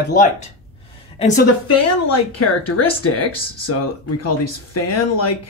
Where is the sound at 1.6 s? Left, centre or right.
Left.